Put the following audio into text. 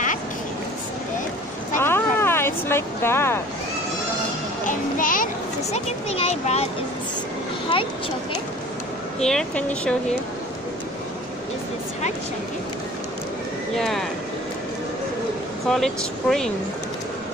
It's like Ah, it's like that. And then the second thing I brought is this heart choker. Here, can you show here? Is this heart choker? Yeah. Call it spring.